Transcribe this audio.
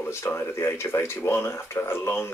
Has died at the age of 81 after a long